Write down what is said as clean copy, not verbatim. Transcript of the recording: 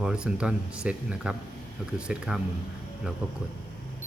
Horizontal set นะครับ ก็คือเซตค่ามุมเราก็กด